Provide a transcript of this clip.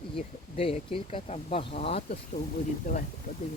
Їх декілька, там багато стовбурів. Давайте подивимося.